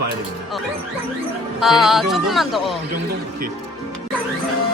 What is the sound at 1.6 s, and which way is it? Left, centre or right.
Speech, centre.